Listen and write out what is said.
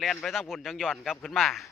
แล่นไปทางพุ่นจังย้อนกลับขึ้นมา